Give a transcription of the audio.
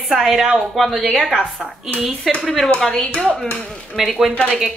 Exagerado. Cuando llegué a casa y hice el primer bocadillo, me di cuenta de que